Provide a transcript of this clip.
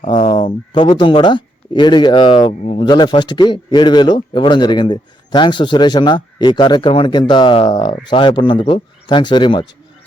ప్రభుత్వం కూడా జూలై 1కి 7,000 ఇవ్వడం జరిగింది. Thanks Suresh అన్న, ఈ కార్యక్రమానికి ఇంత సహాయపడినందుకు thanks very much.